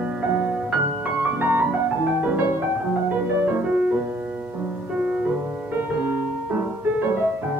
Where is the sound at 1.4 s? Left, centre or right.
Right.